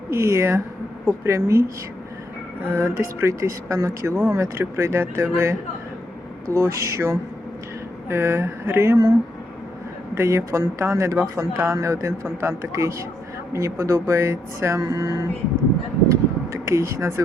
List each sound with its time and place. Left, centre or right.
0.1 s speech: right
2.7 s speech: right
10.2 s speech: right
16.0 s a sound: right